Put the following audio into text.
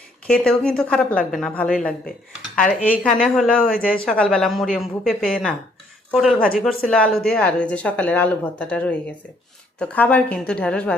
খেতেও কিন্তু খারাপ লাগবে না, ভালোই লাগবে। আর এইখানে হলো ওই যে সকালবেলা মরিয়ম ভুপে পেয়ে না পটল ভাজি করছিল আলু দিয়ে, আর ওই যে সকালের আলু ভর্তাটা রয়ে গেছে। তো খাবার কিন্তু ঢেঁড়স।